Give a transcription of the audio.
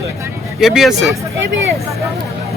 ABS. ABS.